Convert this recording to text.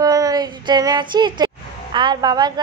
ট্রেনে আছি। আর বাবার।